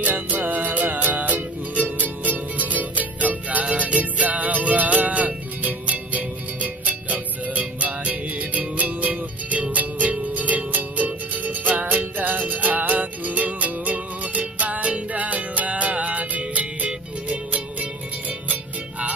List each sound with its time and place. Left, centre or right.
0.0 s music: right